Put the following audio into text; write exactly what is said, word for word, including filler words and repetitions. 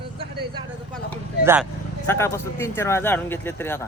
झाड सकाळपासून तीन चार वेळा झाडून घेतले तरी आता.